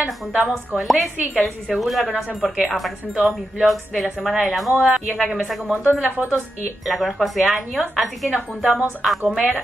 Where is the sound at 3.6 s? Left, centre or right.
Centre.